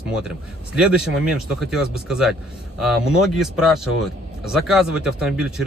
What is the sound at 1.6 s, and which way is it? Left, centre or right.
Speech, centre.